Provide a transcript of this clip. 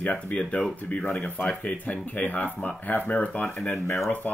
You have to be a dope to be running a 5K, 10K, half marathon, and then marathon.